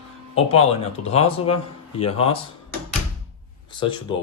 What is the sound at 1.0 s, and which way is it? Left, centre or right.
Speech, centre.